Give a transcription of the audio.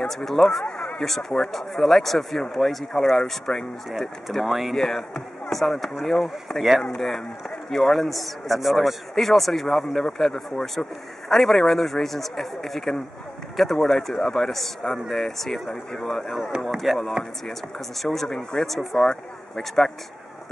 So we'd love your support for the likes of, you know, Boise, Colorado Springs, Des Moines, yeah, San Antonio, I think, and New Orleans is another one. These are all cities we haven't never played before. So anybody around those regions, if you can get the word out about us and see if maybe people will want to come along and see us, because the shows have been great so far. We expect